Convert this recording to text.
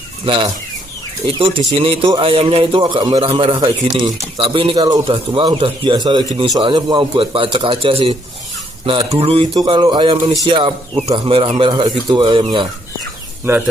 Nah, itu di sini itu ayamnya itu agak merah-merah kayak gini. Tapi ini kalau udah tua udah biasa kayak gini, soalnya mau buat pacek aja sih. Nah, dulu itu kalau ayam ini siap udah merah-merah kayak gitu ayamnya. Nah,